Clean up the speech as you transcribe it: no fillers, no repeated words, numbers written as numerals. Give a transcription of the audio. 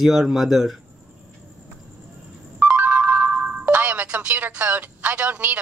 Your mother. I am a computer code. I don't need a